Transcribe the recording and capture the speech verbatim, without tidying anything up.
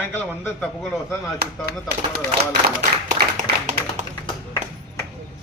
సాయంకాలం అందరూ తప్పకుండా వస్తారని ఆశిస్తా ఉన్నా, తప్పకుండా రావాలి కూడా.